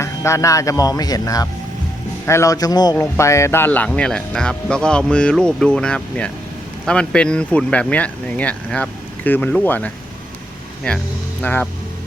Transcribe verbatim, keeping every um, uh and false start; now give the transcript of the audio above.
ด้านหน้าจะมองไม่เห็นนะครับ ให้เราชะโงกลงไปด้านหลังเนี่ยแหละนะครับ แล้วก็เอามือลูบดูนะครับ เนี่ย ถ้ามันเป็นฝุ่นแบบเนี้ยอย่างเงี้ยนะครับ คือมันรั่วนะ เนี่ยนะครับ